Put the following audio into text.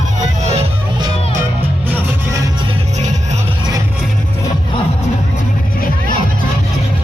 (no speech)